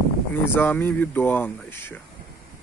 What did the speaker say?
Nizami bir doğa anlayışı.